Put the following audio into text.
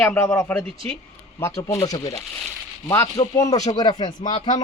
আমরা আবার অফারে দিচ্ছি মাত্র 1500 করে, মাত্র 1500 করে ফ্রেন্ডস। মাথা।